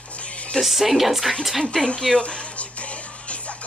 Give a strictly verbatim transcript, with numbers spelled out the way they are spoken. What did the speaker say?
The Sangyeon screen time, thank you.